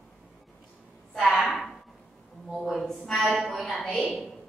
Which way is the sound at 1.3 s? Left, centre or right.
Centre.